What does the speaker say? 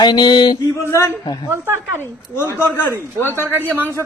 হয়নি। কি বললেন? ওল তরকারি। ওল তরকারি। ওল তরকারি দিয়ে মাংস।